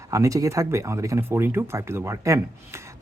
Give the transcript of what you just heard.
আর নিচে গিয়ে থাকবে আমাদের এখানে 4 into 5 to the power n।